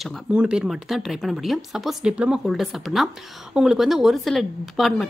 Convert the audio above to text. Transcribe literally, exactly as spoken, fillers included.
மூணு பேர் மட்டும் தான் ட்ரை பண்ண முடியும். Suppose diploma holders அப்படின்னா உங்களுக்கு வந்து ஒரு சில டிபார்ட்மெண்ட்.